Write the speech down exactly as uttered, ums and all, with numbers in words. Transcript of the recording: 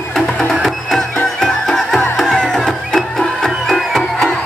(no speech)